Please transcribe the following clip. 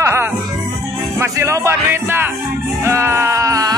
Masih loba duitna.